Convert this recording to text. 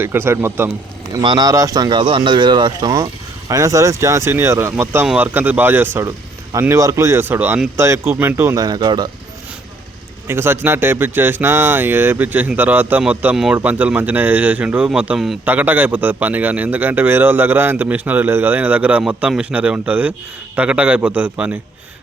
ఇక్కడ సైడ్ మొత్తం మన రాష్ట్రం కాదు, అన్నది వేరే రాష్ట్రము అయినా సరే చాలా సీనియర్. మొత్తం వర్క్ అంతా బాగా చేస్తాడు, అన్ని వర్క్లు చేస్తాడు, అంత ఎక్విప్మెంట్ ఉంది ఆయన కాడ. ఇక సచిన టేప్ ఇచ్చేసిన, వేపించేసిన తర్వాత మొత్తం 3 పంచలు మంచిగా వేసేసిండు. మొత్తం టకటక అయిపోతుంది పని కానీ, ఎందుకంటే వేరే వాళ్ళ దగ్గర ఇంత మిషనరీ లేదు కదా, ఆయన దగ్గర మొత్తం మిషనరీ ఉంటుంది, టకటక అయిపోతుంది పని.